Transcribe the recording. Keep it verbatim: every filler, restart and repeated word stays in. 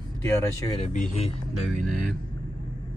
تیاره شوې ده بیخي د وینې.